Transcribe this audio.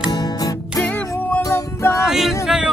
Di mo alam dahil sa'yo.